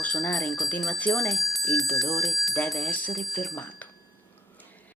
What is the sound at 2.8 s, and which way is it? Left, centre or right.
Speech, centre.